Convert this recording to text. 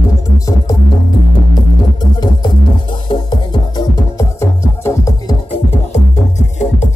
(no speech)